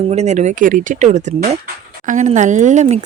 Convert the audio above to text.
കൂടി നെടുവേ കീറിയിട്ട് ഇട്ട് കൊടുത്തിട്ടുണ്ട്. അങ്ങനെ നല്ല മിക്സ്.